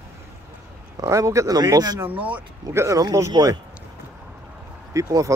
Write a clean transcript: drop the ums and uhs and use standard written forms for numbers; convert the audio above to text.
Aye, we'll get the numbers. Raining or not. We'll get the numbers, boy. People have